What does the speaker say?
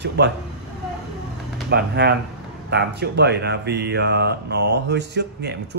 Triệu 7. Bản Hàn 8 triệu 7 là vì nó hơi xước nhẹ một chút.